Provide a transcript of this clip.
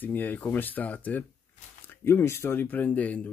Miei, come state? Io mi sto riprendendo.